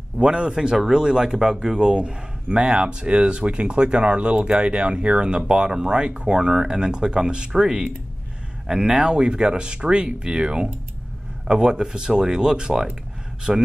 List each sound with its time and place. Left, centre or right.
0.2 s speech: right
0.7 s speech: centre